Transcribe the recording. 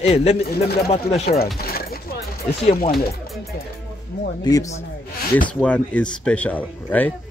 Hey, let me the bottle of Sharon. The same one there. Peeps, this one is special, right?